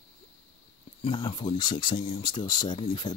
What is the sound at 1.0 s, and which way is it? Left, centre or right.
Speech, centre.